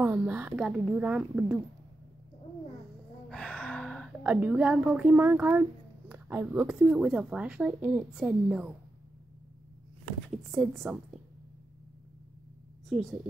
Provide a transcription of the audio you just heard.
I got a Dewgong Pokemon card. I looked through it with a flashlight and it said no. It said something. Seriously,